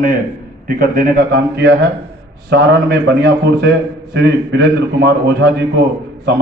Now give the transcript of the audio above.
ने टिकट देने का काम किया है। सारण में बनियापुर से श्री वीरेंद्र कुमार ओझा जी को